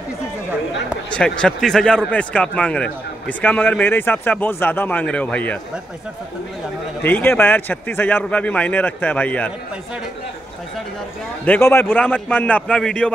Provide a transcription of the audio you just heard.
36,000। 36,000 रुपये इसका आप मांग रहे हैं इसका, मगर मेरे हिसाब से आप बहुत ज़्यादा मांग रहे हो भाई यार। भाई, 65-70 किलो जानवर है। ठीक है भाई यार, 36,000 रुपया भी मायने रखता है भाई यार। 65,000 रुपया। देखो भाई, बुरा मत मानना, अपना वीडियो।